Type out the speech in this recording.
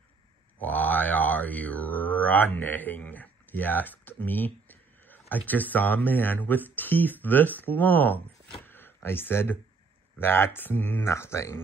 Why are you running? He asked me. I just saw a man with teeth this long. I said, that's nothing.